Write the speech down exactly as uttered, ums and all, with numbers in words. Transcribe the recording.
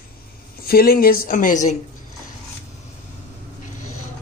Feeling is amazing.